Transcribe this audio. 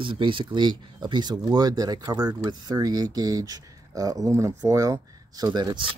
This is basically a piece of wood that I covered with 38 gauge aluminum foil so that it's